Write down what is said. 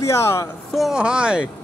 So high.